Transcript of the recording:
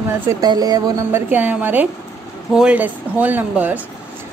से पहले है वो नंबर क्या है हमारे? Whole numbers.